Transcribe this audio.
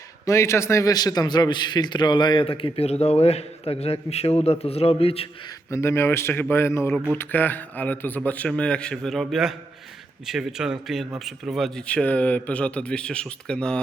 No i czas najwyższy tam zrobić filtry, oleje, takie pierdoły. Także jak mi się uda to zrobić, będę miał jeszcze chyba jedną robótkę, ale to zobaczymy, jak się wyrobię. Dzisiaj wieczorem klient ma przyprowadzić Peugeota 206 na